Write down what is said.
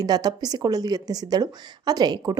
ತಪ್ಪಿಸಿಕೊಳ್ಳಲು ಯತ್ನಿಸಿದ್ದಳು. ಆದರೆ.